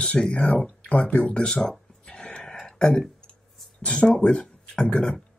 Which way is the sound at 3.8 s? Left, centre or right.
Left.